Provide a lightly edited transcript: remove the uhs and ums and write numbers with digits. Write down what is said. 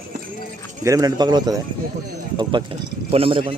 గెలిమి రెండు పక్కలు అవుతుంది, ఒక పక్క. ఫోన్ నెంబర్ చెప్పండి.